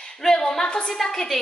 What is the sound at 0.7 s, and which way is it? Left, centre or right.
Speech, left.